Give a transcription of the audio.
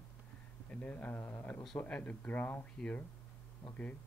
And then I also add the ground here, okay.